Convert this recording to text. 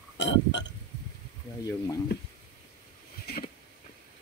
Gió dương mặn.